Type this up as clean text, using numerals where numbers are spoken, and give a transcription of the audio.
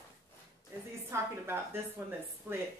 As he's talking about this one that's split.